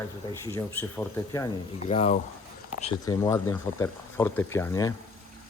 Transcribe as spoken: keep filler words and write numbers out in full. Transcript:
Tutaj siedział przy fortepianie i grał przy tym ładnym fortepianie.